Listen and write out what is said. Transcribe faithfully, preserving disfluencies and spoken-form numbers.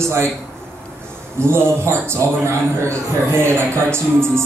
Like love hearts all around her, her head, like cartoons and